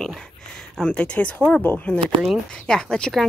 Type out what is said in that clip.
They taste horrible when they're green. Yeah, let your ground.